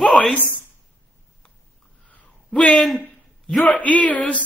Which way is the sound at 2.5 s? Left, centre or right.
Left.